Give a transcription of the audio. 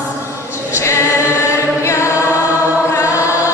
Cierpiał.